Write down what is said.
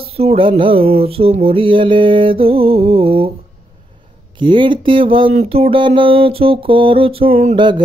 సుడనసు మురియలేదు కీర్తివంతుడనసు కోరుచుండగా.